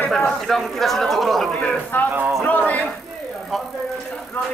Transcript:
ギターむき出しのところがあるので。